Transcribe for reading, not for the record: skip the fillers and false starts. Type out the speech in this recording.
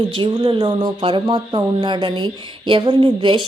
జీవులలోనూ పరమాత్మ ఉన్నాడని, ఎవరిని ద్వేష.